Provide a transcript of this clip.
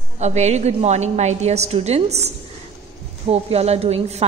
A very good morning, my dear students. Hope you all are doing fine.